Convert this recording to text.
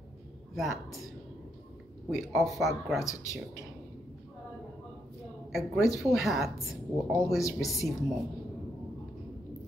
That we offer gratitude. A grateful heart will always receive more.